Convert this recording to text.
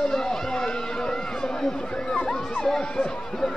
Poi Lorenzo Marinuzzo per il 4.